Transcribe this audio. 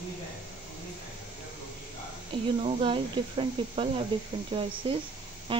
You know guys, different people have different choices.